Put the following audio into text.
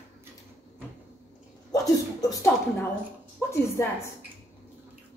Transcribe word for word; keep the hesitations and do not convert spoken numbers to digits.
What is stop now? What is that?